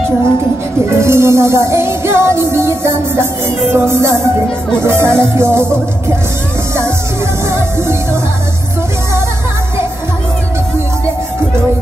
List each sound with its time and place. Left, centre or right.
0.8 s music: right
7.5 s music: right